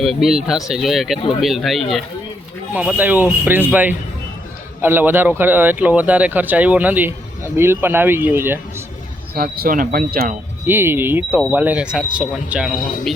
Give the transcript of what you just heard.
હવે બિલ થશે, જોઈએ કેટલું બિલ થાય છે. માં બતાવ્યું પ્રિન્સભાઈ, એટલે એટલો વધારે ખર્ચ આવ્યો નથી. બિલ પણ આવી ગયું છે. 795. ઈ તો ભલે ને 795.